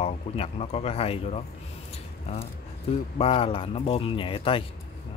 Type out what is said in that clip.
Của Nhật nó có cái hay chỗ đó. Đó. Thứ ba là nó bơm nhẹ tay.